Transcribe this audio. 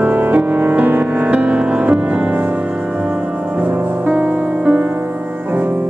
(no speech)